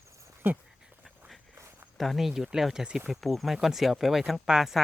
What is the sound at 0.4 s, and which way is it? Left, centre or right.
Speech, right.